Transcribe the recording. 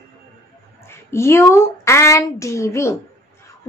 UNDP.